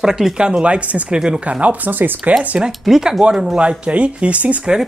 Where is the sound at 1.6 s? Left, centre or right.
Right.